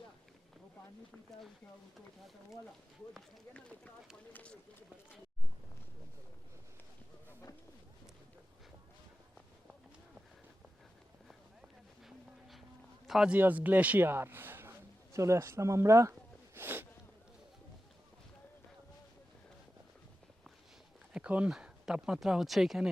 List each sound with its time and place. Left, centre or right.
3.5 s speech: centre
12.0 s a sound: centre
13.1 s speech: centre
13.3 s a man's voice: right
16.6 s speech: right
21.1 s speech: centre